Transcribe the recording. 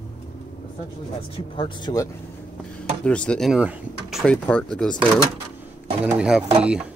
Essentially has two parts to it. There's the inner tray part that goes there, and then we have the